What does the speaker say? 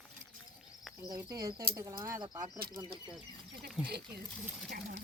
எங்கள் வீட்டு எதிர்த்த வீட்டுக்கெல்லாம் அதை பார்க்குறதுக்கு வந்திருக்காரு.